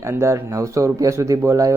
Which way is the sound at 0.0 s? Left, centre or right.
Right.